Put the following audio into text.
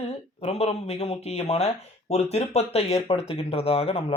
ரொம்ப ரொம்ப மிக முக்கியமான ஒரு திருப்பத்தை ஏற்படுத்துகின்றதாக நம்மளால்.